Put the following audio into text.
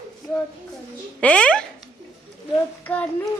હે?